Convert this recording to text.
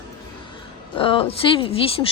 Це 8.